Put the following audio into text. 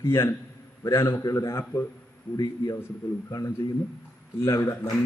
ചെയ്യാനും വരാനുമൊക്കെയുള്ള ഒരു ആപ്പ് കൂടി ഈ അവസരത്തിൽ ഉദ്ഘാടനം ചെയ്യുന്നു. എല്ലാവിധ നന്മ.